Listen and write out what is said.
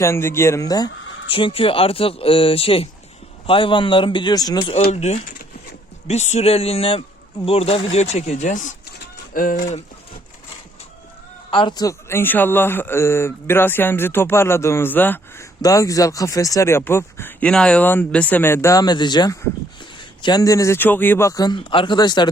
Kendi yerimde. Çünkü artık hayvanlarım biliyorsunuz öldü. Bir süreliğine burada video çekeceğiz. Artık inşallah biraz kendimizi toparladığımızda daha güzel kafesler yapıp yine hayvan beslemeye devam edeceğim. Kendinize çok iyi bakın. Arkadaşlar.